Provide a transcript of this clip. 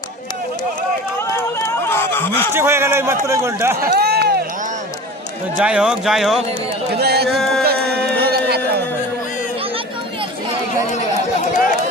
Mistake হয়ে গেল এই মাত্র গোলটা। তো যাই হোক, যাই হোক।